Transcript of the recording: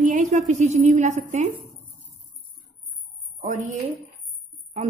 है, इसमें आप पिसी चीनी मिला सकते हैं। और ये।